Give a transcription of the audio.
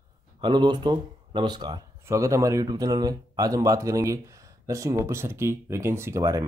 Hello दोस्तों, नमस्कार, स्वागत है हमारे यूट्यूब चैनल में। आज हम बात करेंगे नर्सिंग ऑफिसर की वैकेंसी के बारे में।